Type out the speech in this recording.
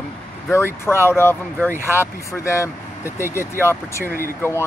Very proud of them, very happy for them that they get the opportunity to go on.